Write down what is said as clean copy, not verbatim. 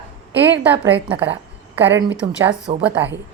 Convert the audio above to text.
एकदा प्रयत्न करा, कारण मी तुमच्या सोबत आहे.